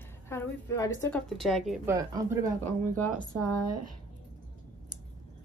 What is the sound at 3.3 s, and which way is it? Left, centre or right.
Speech, right.